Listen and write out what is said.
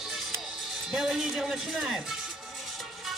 Белый лидер начинает.